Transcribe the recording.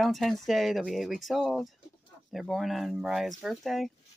Valentine's Day, they'll be 8 weeks old. They're born on Mariah's birthday.